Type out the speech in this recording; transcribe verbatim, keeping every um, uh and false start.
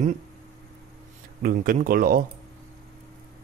Đường kính của lỗ.